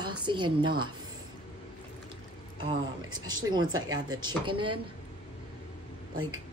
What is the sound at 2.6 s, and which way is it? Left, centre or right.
Speech, centre.